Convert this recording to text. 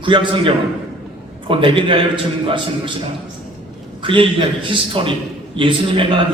구약 성경은 곧 내게 대하여 증거하시는 것이라. 그의 이야기, history, 예수님에 관한.